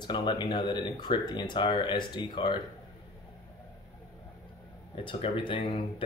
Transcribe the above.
It's gonna let me know that it encrypted the entire SD card. It took everything.